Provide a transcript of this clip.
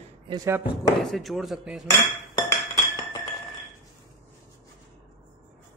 ऐसे आप इसको ऐसे जोड़ सकते हैं इसमें।